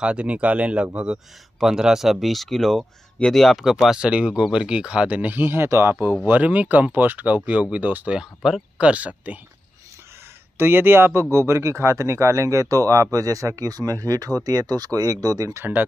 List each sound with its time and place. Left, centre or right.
0.0 s speech: centre
3.7 s speech: centre; by 5.9 s right
6.2 s speech: centre
10.6 s speech: right